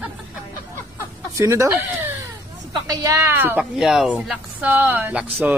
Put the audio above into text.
Sino daw? Si Pacquiao. Si Pacquiao. Si Lacson. Lacson.